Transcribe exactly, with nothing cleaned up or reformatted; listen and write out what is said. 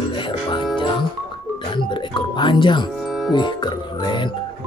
Leher panjang dan berekor panjang. Wih, keren.